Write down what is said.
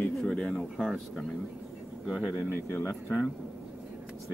Make sure there are no cars coming. Go ahead and make your left turn.